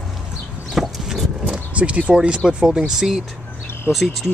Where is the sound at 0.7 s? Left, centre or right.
Centre.